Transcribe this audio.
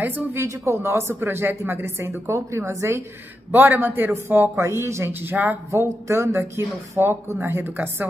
Mais um vídeo com o nosso projeto Emagrecendo com Primazei. Bora manter o foco aí, gente, já voltando aqui no foco, na reeducação.